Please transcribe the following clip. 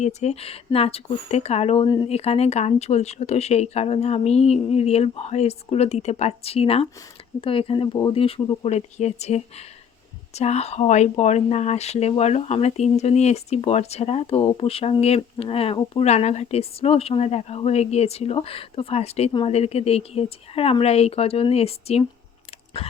দিয়েছে নাচ করতে, কারণ এখানে গান চলছিল, তো সেই কারণে আমি রিয়েল ভয়েসগুলো দিতে পারছি না। তো এখানে বৌদিও শুরু করে দিয়েছে। যা হয় বর না আসলে বলো, আমরা তিনজনই এসেছি বর ছাড়া। তো অপুর সঙ্গে, অপু রানাঘাট এসেছিলো, ওর সঙ্গে দেখা হয়ে গিয়েছিলো, তো ফার্স্টেই তোমাদেরকে দেখিয়েছি। আর আমরা এই কজন এসেছি।